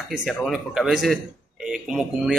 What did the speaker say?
Erróneos, porque a veces como comunidad.